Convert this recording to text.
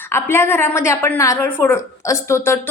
आपल्या घरामध्ये आपण नारळ फोडत असतो तर तो.